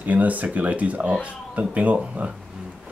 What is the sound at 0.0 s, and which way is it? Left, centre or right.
Speech, right.